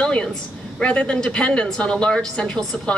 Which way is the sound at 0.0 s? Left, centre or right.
Centre.